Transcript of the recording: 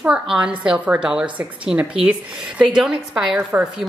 Were on sale for $1.16 a piece. They don't expire for a few